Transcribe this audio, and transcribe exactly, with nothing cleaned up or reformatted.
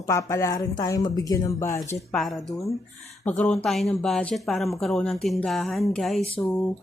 Papalarin tayo mabigyan ng budget para dun. Magkaroon tayo ng budget para magkaroon ng tindahan, guys. So,